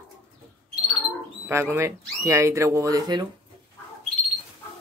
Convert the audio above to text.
Para comer. Tiene ahí tres huevos de celo.